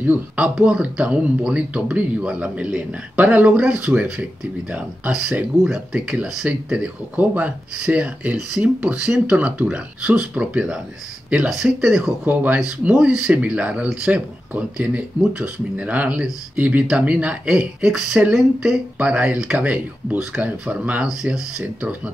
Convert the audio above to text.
Aporta un bonito brillo a la melena. Para lograr su efectividad, asegúrate que el aceite de jojoba sea el 100% natural. Sus propiedades. El aceite de jojoba es muy similar al sebo. Contiene muchos minerales y vitamina E. Excelente para el cabello. Busca en farmacias, centros